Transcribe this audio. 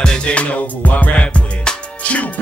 That they know who I rap with.